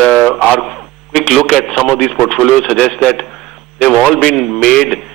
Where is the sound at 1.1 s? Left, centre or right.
Left.